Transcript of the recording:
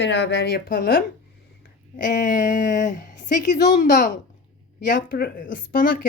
Beraber yapalım. 8-10 dal ıspanak.